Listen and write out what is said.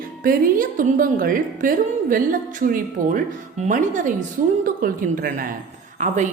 பெரிய துன்பங்கள் பெரும் வெள்ளச்சுழி போல் மனிதரை சூழ்ந்து கொள்கின்றன. அவை